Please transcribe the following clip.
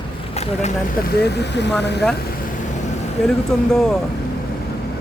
చూడండి ఎంత దేదీప్యమానంగా వెలుగుతుందో.